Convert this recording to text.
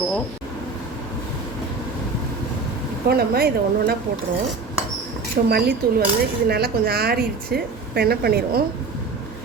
இப்போ நம்ம இதை ஒன்று ஒன்றா போட்டுருவோம். இப்போ மல்லித்தூள் வந்து இது நல்லா கொஞ்சம் ஆறிடுச்சு. இப்போ என்ன பண்ணிடுவோம்,